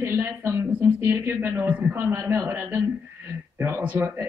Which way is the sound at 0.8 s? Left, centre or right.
Right.